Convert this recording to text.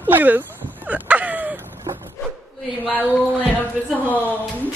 Look at this. My lamp is home.